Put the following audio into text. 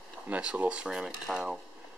Nice little ceramic tile.